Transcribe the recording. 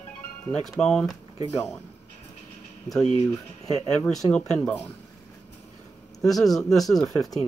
The next bone, get going. Until you hit every single pin bone. This is a 15